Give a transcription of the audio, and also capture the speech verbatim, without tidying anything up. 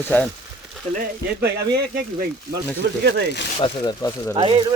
তাহলে ভাই আমি এক এক ভাই ঠিক আছে। পাঁচ হাজার পাঁচ হাজার। আরে।